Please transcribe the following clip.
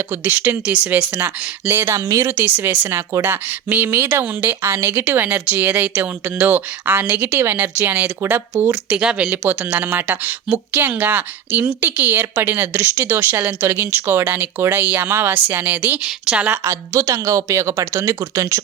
దిష్టిని తీసివేసినా లేదా మీరు తీసివేసినా కూడా మీ మీద ఉండే ఆ నెగిటివ్ ఎనర్జీ ఏదైతే ఉంటుందో ఆ నెగిటివ్ ఎనర్జీ అనేది కూడా పూర్తిగా వెళ్ళిపోతుందన్నమాట. ముఖ్యంగా ఇంటికి ఏర్పడిన దృష్టి దోషాలను తొలగించుకోవడానికి కూడా ఈ అమావాస్య అనేది చాలా అద్భుతంగా ఉపయోగపడుతుంది, గుర్తుంచుకో.